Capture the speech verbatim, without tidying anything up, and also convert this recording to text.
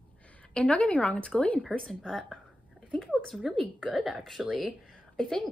And don't get me wrong, it's glowy in person, but I think it looks really good actually. I think.